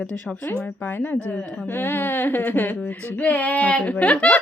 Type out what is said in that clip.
সবসময় পায় না, যেহেতু আমি এখন এখানে রয়েছি বাপের বাড়িতে।